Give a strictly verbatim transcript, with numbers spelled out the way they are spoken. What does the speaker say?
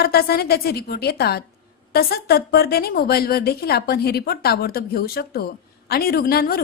तासाने त्याचे रिपोर्ट येतात. तसंच तत्परतेने मोबाईलवर देखील आपण हे रिपोर्ट ताबडतोब घेऊ शकतो आणि रुग्णांवर.